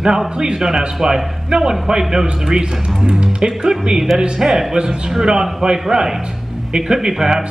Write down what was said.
Now, please don't ask why. No one quite knows the reason. It could be that his head wasn't screwed on quite right. It could be perhaps